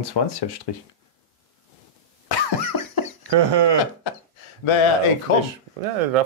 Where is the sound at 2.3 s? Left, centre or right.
Left.